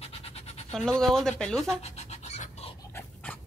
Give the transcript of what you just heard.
Son los huevos de pelusa.